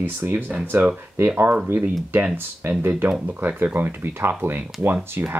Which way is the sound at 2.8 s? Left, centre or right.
Right.